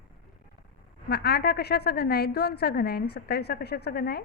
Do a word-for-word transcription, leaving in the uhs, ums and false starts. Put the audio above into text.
मग आठ हा कशाचा घन आहे? दोनचा घन आहे. आणि सत्तावीस हा कशाचा घन आहे?